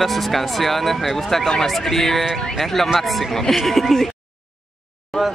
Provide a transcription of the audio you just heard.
Sus canciones, me gusta cómo escribe, es lo máximo.